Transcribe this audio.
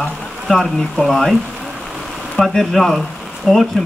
Царь Николай поддержал очень.